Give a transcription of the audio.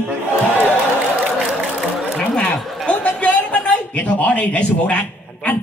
Nóng nào? Ôi, tên ghê lắm anh ơi. Vậy thôi bỏ đi để sư phụ đặt. Anh.